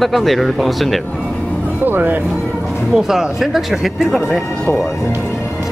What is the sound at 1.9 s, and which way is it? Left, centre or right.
Speech, right.